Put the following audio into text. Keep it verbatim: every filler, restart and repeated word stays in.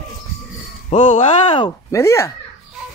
Oh, wow! Maria!